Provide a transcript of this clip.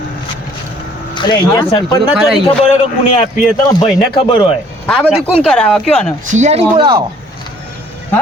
એટલે અહીંયા સરપંચ ના ચોથી ખબર હોય કે કોને આપી હોય, તમારા ભાઈને ખબર હોય. આ બધું કોણ કરાવે કયો ને? શિયાળી બોલાવો.